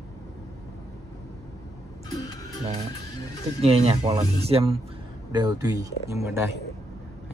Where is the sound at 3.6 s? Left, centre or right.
Centre.